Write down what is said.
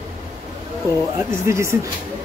Oo aad isdejisid.